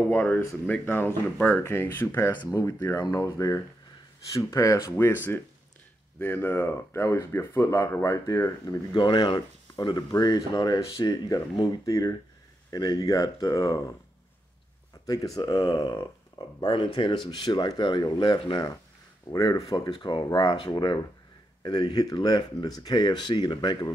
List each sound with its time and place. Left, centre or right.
0.1 s speech: centre; by 4.9 s left
4.9 s speech: left
8.9 s speech: left
10.1 s speech: left
12.7 s speech: left
13.1 s speech: left
15.0 s speech: left
15.8 s speech: left
19.3 s speech: left
20.0 s speech: left
20.3 s speech: left